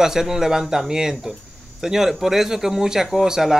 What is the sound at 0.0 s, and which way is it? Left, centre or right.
Speech, centre.